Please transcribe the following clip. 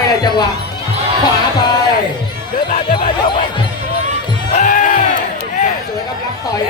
ได้จังหวะ ขวาไป เดินมาเดินมาโยกไป สวยครับรับต่อย